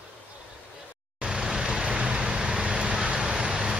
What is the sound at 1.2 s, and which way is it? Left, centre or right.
Vehicle, centre.